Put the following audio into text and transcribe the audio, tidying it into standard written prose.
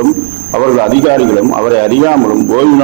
அவர்கள் அதிகாரிகளும் அவரை அறியாமலும் ஓய்வு.